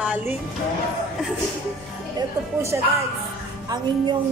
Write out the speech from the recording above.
Ali. Ito po siya, guys. Ang inyong